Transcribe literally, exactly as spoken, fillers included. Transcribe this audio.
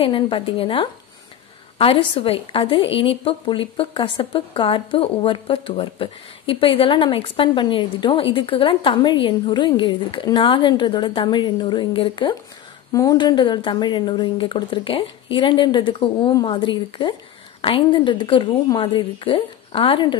என்னன்னு பார்த்தீங்கன்னா அறுசுவை, அது இனிப்பு, புளிப்பு, கசப்பு, கார்ப்பு, உவர்ப்பு, துவர்ப்பு. இப்போ இதெல்லாம் நம்ம எக்ஸ்பேண்ட் பண்ணி எழுதிட்டோம். இதுக்கெல்லாம் தமிழ் எண்ணூறு இங்கே எழுதிருக்கு. நாலுன்றதோட தமிழ் எண்ணூறு இங்கே இருக்கு, மூன்றுன்றதோட தமிழ் எண்ணூறு இங்கே கொடுத்துருக்கேன், இரண்டுன்றதுக்கு ஊ மாதிரி இருக்கு, ஐந்துன்றதுக்கு ரூ மாதிரி இருக்கு, ஆறுன்றது.